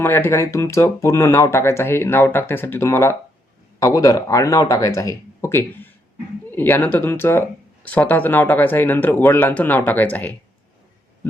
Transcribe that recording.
तुम्हाला या ठिकाणी तुमचं पूर्ण नाव टाकायचं आहे. नाव टाकण्यासाठी तुम्हाला अगोदर आडनाव टाकायचं आहे. ओके, यानंतर तुमचं स्वतःचं नाव टाकायचं आहे, नंतर वडिलांचं नाव टाकायचं आहे.